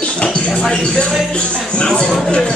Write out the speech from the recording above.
Are you feeling?